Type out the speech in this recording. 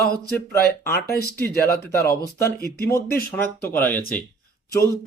হচ্ছে প্রায় 28টি জেলাতে তার অবস্থান ইতিমধ্যেই শনাক্ত করা গেছে। চলতি।